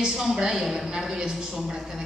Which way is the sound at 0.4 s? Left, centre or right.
Centre.